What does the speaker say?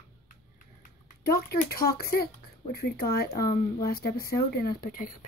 Dr. Toxic, which we got last episode in a